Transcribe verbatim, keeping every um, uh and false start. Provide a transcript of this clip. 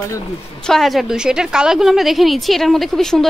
ছয় হাজার দুইশো। এটার কালারগুলো আমরা দেখে নিচ্ছি। এটার মধ্যে খুবই সুন্দর।